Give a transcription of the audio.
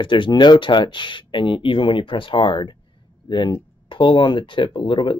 If there's no touch, and even when you press hard, then pull on the tip a little bit.